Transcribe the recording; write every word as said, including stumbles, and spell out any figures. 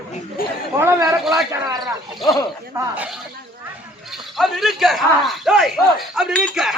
குளம் வேற, குழாய்க்கார வேற. அப்படி இருக்க, டேய், அப்படி இருக்க.